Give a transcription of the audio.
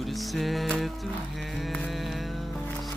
To save to hell.